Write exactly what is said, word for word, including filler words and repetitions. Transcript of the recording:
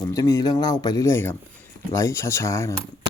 ผมจะมีเรื่องเล่าไปเรื่อยๆครับ ไลฟ์ช้าๆนะ